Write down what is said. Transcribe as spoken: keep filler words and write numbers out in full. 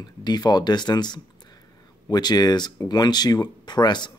Default distance, which is once you press